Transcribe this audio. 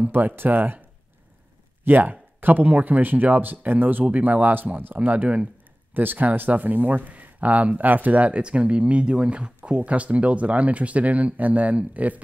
But yeah, couple more commission jobs, and those will be my last ones. I'm not doing this kind of stuff anymore. After that, it's going to be me doing cool custom builds that I'm interested in, and then if